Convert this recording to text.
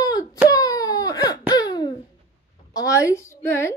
Ice ben.